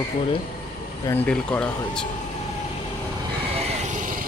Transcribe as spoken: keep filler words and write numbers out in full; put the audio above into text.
উপরে প্যান্ডেল করা হয়েছে।